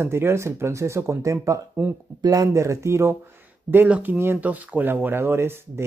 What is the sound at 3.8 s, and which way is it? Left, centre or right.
Speech, centre.